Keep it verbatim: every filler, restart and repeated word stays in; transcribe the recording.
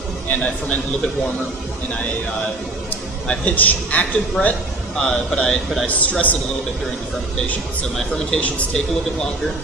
And I ferment a little bit warmer, and I, uh, I pitch active Brett, uh, but I but I stress it a little bit during the fermentation. So my fermentations take a little bit longer.